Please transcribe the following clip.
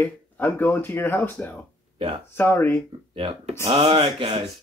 I'm going to your house now. Yeah. Sorry. Yeah. All right, guys.